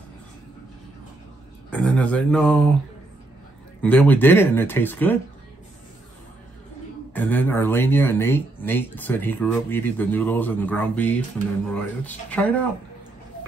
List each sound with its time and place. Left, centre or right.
1.7 s speech: centre
3.8 s speech: centre
7.2 s speech: centre